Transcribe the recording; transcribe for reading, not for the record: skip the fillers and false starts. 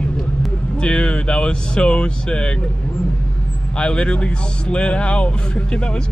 Dude, that was so sick. I literally slid out. Freaking, that was